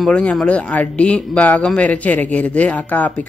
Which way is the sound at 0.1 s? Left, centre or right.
Left.